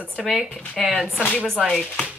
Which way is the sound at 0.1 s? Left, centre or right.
Centre.